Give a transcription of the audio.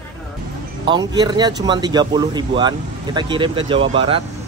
Ongkirnya cuma 30 ribuan. Kita kirim ke Jawa Barat.